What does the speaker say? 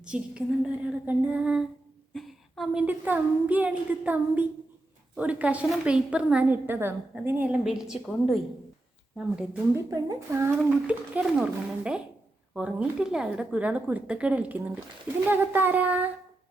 ചിരിക്കുന്നുണ്ട് ഒരാളെ കണ്ടാ. അമ്മേന്റെ തമ്പിയാണിത്, തമ്പി. ഒരു കഷണം പേപ്പർ ഞാൻ ഇട്ടതാണ്, അതിനെയെല്ലാം വലിച്ച് കൊണ്ടുപോയി. നമ്മുടെ തുമ്പിപ്പെണ്ണ് പാവം കുട്ടി കിടന്നുറങ്ങുന്നുണ്ടേ. ഉറങ്ങിയിട്ടില്ല, ഇവിടെ ഒരാൾ കുരുത്തക്കേട് കളിക്കുന്നുണ്ട്. ഇതിന്റെ അകത്താരാ?